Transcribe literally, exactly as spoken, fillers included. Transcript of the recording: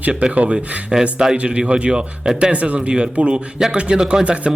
Pechowy e, Sturridge, jeżeli chodzi o e, ten sezon w Liverpoolu. Jakoś nie do końca chcę.